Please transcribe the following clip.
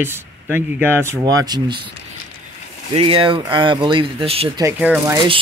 Thank you guys for watching this video. I believe that this should take care of my issue.